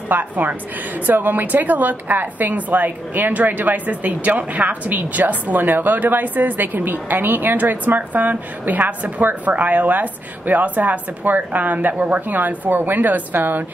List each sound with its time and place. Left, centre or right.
0.1 s a woman's voice: right